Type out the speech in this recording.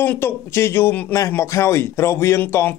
ងទុក្ខជាយូរណាស់មកហើយរវាងកង